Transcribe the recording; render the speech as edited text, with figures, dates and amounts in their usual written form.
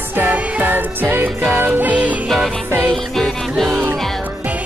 Step and take a leap of faith with me.